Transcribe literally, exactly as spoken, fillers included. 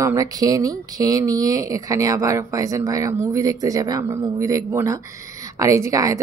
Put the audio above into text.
আমরা খেয়ে নিই, খেয়ে নিয়ে এখানে আবার ফাইজান ভাইরা মুভি দেখতে যাবে, আমরা মুভি দেখবো না। আর এইদিকে আয়াতের।